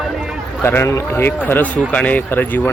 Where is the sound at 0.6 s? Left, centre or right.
Left.